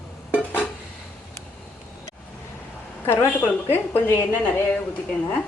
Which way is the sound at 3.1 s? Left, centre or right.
Left.